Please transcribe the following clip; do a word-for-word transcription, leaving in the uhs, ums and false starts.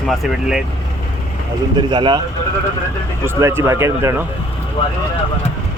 मासे भेटलेले आहेत. अजून तरी झाला उचलायची बाकी आहेत मित्रांनो.